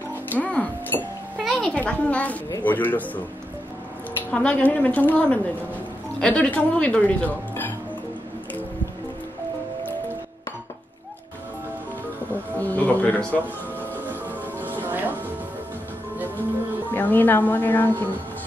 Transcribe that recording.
플레인이 제일 맛있네. 어디 흘렸어? 바닥에 흘리면 청소하면 되잖아. 애들이 청소기 돌리죠. 너도 아까 이랬어? 명이나물이랑 김치.